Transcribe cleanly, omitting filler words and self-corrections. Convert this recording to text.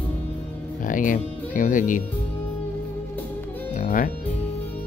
Đấy, anh em có thể nhìn. Đấy.